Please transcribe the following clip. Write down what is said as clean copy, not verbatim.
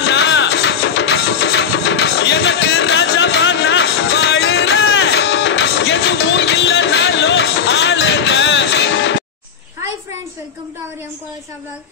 எனக்கு ராஜாவானா வாழுற, எதுவும் இல்லைனாலும் ஆளுற. Hi friends, welcome to our M Kolasha vlog.